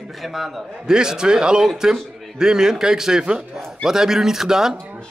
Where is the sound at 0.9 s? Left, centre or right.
Centre.